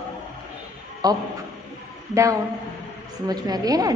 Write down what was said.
Up down, समझ में आ गया ना?